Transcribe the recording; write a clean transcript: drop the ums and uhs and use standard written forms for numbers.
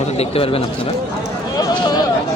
মতো দেখতে পারবেন আপনারা।